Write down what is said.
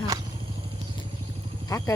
ผัก